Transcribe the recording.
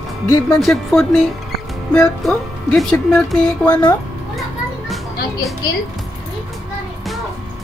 Give man siya food ni milk oh. Give siya milk ni kuan oh. Wala gani na ako. Nagkilkil? Ikot gani ko.